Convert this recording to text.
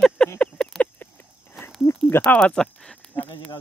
गावाचा. टाकायची का?